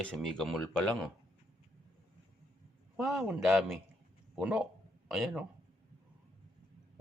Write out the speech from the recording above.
Sa Megamall pa lang, oh. Wow, ang dami. Puno. Ayan, oh.